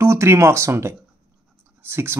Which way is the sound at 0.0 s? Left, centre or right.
Right.